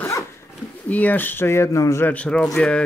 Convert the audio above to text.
I jeszcze jedną rzecz robię.